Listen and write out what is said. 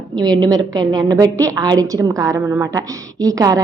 ఎండుమిరపకాయలని ఎండబెట్టి ఆడించిన కారం అనమాట. ఈ కారాన్ని.